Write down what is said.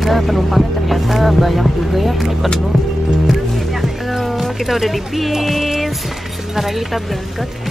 Nah, penumpangnya ternyata banyak juga ya, ini penuh. Halo, kita udah di bis. Sebentar lagi kita berangkat.